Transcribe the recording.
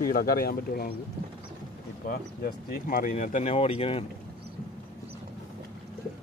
സ്പീഡൊക്കെ അറിയാൻ പറ്റുള്ളൂ നമുക്ക്. ഇപ്പോൾ ജസ്റ്റ് മറീനെ തന്നെ ഓടിക്കണുണ്ട്.